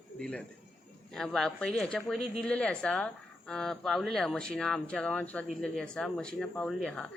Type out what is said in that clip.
दिल्या ते? पयलीं, हेच्या पयलीं दिल्लेले आसा, पावलेले आहा मशिनां. आमच्या गांवांत सुद्दां दिल्लेली आसा, मशिनां पावल्ली आहा.